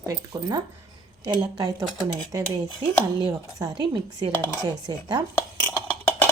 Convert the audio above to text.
పెట్టుకున్న ఎలక్కాయ తొక్కునైతే వేసి మళ్ళీ ఒకసారి మిక్సీ రన్ చేసేద్దాం.